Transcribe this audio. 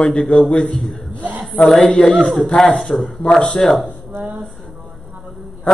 Going to go with you. A lady I used to pastor, Marcel. Bless you, Lord. Hallelujah.